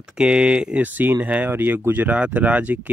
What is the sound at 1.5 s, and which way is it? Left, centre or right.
Speech, right.